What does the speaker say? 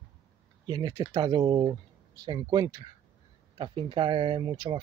Y en este estado se encuentra. Esta finca es mucho más